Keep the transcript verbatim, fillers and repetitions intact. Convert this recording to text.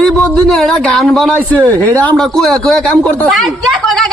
দিনে এরা গান বানাইছে, হেরা আমরা কয়ে কয়ে কাম করতেছি। বাদ।